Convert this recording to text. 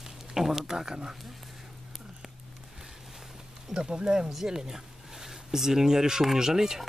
Вот так она. Добавляем зелени. Зелень я решил не жалеть.